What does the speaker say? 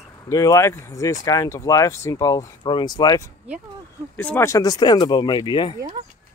Do you like this kind of life, simple province life? Yeah. It's much understandable, maybe, yeah? Yeah.